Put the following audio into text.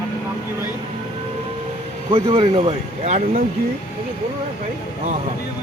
কইতে পারি না ভাই, আর নাম কি? হ্যাঁ।